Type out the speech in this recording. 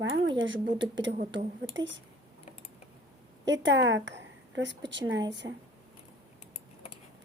Я ж буду підготовуватись. І так, розпочинається.